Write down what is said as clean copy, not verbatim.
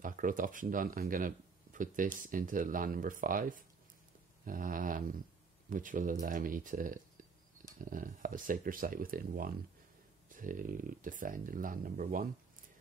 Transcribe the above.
That growth option done, I'm going to put this into land number 5, which will allow me to have a sacred site within 1 to defend in land number 1.